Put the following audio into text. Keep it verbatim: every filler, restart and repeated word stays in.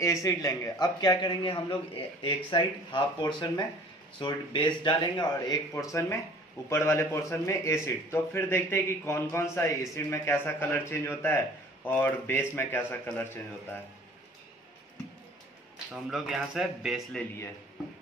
Acid लेंगे। अब क्या करेंगे हम लोग, एक side half portion में सोड बेस डालेंगे और एक पोर्शन में ऊपर वाले पोर्शन में एसिड। तो फिर देखते हैं कि कौन कौन सा एसिड में कैसा कलर चेंज होता है और बेस में कैसा कलर चेंज होता है। तो हम लोग यहाँ से बेस ले लिए।